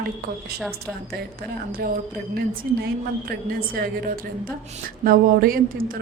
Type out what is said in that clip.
ಇಕ್ಕೋಕೆ ಶಾಸ್ತ್ರ ಅಂತ ಹೇಳ್ತಾರೆ. ಅಂದರೆ ಅವ್ರ pregnancy 9 month pregnancy ಆಗಿರೋದ್ರಿಂದ ನಾವು ಅವ್ರು ಏನು ತಿಂತಾರೋ.